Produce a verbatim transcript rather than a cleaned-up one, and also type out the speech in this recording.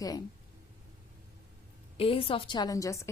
Okay. Ace of Challenges.